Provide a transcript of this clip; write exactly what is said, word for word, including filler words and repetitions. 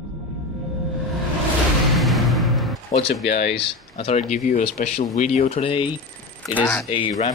What's up guys? I thought I'd give you a special video today. It is a ramp.